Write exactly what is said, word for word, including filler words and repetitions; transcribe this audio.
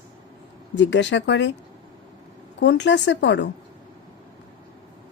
জিজ্ঞাসা করে, কোন ক্লাসে পড়ো?